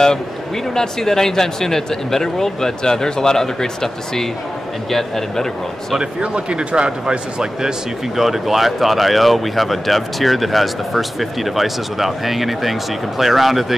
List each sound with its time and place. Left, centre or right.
0.7 s speech: centre
5.9 s speech: right
8.2 s speech: centre